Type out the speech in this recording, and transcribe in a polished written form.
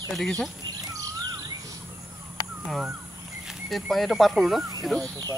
এই দেখিছে? অঁ, এইটো পাত সৰু ন এইটো?